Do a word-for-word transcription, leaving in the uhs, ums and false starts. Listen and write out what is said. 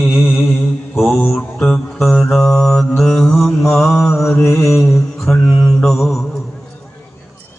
Coat अपराध हमारे खंडो।